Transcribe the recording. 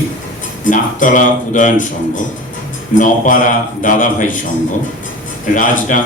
Naktala Udayan Sangha, Nopara Dadabhai Sangha, Rajdanga.